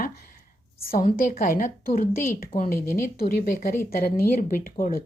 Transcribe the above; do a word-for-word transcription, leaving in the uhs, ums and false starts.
ಸೌತೆಕಾಯಿನ ತುರಿದು ಇಟ್ಕೊಂಡಿದ್ದೀನಿ. ತುರಿಬೇಕಾದ್ರೆ ಈ ಥರ ನೀರು ಬಿಟ್ಕೊಳ್ಳುತ್ತೆ.